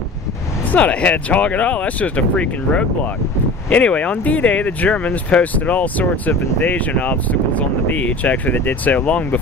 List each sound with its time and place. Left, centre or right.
0.7 s speech: left